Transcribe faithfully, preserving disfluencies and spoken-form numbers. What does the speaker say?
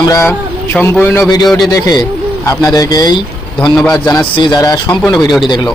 আমরা সম্পূর্ণ ভিডিওটি দেখে আপনাদেরকেই ধন্যবাদ জানাচ্ছি যারা সম্পূর্ণ ভিডিওটি দেখলো।